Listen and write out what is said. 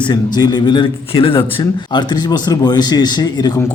যে লেভেলের খেলে যাচ্ছেন, 38 বছর বয়সে এসে এরকম।